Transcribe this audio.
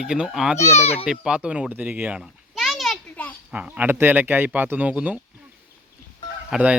ആദ്യ ഇല വെട്ടി പാത്തുവിന് കൊടുത്തിരിക്കുകയാണ്. അടുത്ത ഇലക്കായി പാത്തു നോക്കുന്നു. അടുത്തായി.